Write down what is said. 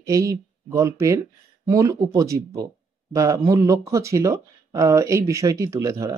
এই গল্পের মূল উপজীব্য বা মূল লক্ষ্য ছিল এই বিষয়টি তুলে ধরা।